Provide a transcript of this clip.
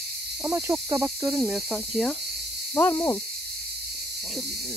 Ama çok kabak görünmüyor sanki ya. Var mı oğlum?